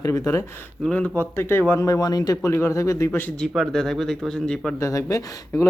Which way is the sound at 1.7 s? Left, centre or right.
Left.